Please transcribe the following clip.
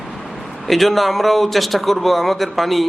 এই জন্য আমরাও চেষ্টা করব আমাদের পানি।